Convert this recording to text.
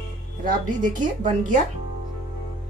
राबड़ी देखिए बन गया।